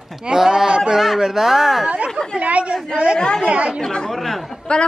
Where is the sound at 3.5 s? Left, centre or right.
Right.